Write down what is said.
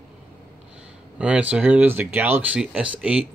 Alright, so here it is, the Galaxy S8.